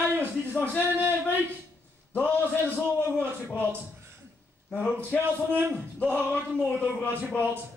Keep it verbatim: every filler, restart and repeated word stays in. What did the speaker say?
Eiers die er nog zijn in Eerbeek, daar zijn ze zo over uitgepraat. Maar over het geld van hun, daar wordt er nooit over uitgepraat.